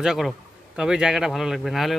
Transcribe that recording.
মজা করো, তবেই জায়গাটা ভালো লাগবে, নাহলে।